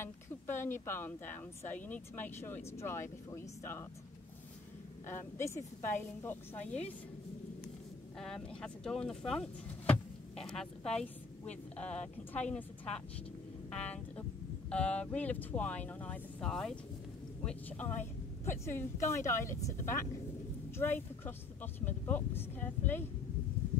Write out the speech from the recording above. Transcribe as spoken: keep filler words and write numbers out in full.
And could burn your barn down, so you need to make sure it's dry before you start. Um, this is the baling box I use. Um, it has a door on the front, it has a base with uh, containers attached and a, a reel of twine on either side, which I put through guide eyelets at the back, drape across the bottom of the box carefully.